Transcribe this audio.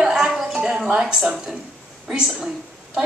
Act like he doesn't like something. Recently.